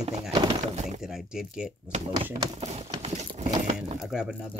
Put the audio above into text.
Thing I don't think that I did get was lotion. And I grab another.